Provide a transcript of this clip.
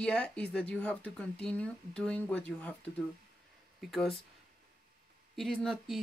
Is that you have to continue doing what you have to do, because it is not